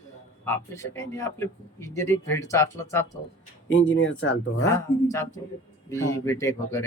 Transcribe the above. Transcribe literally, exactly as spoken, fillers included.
अपेक्षा काही नाही, आपले इंजिनिअरिंग फील्डचा असला चालतो. इंजिनियर चालतो हा. हा, चालतो, बी बीटेक वगैरे.